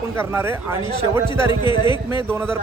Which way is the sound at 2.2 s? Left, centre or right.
Centre.